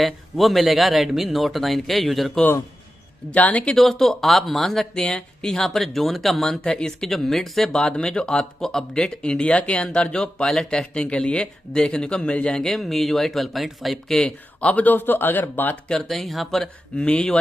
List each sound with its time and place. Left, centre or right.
0.0 s speech: centre
3.3 s speech: left
3.6 s speech: centre
6.6 s speech: centre
7.1 s speech: centre
7.7 s speech: centre
12.5 s speech: centre
14.6 s a man's voice: left
15.9 s speech: centre
16.2 s speech: centre
17.0 s speech: centre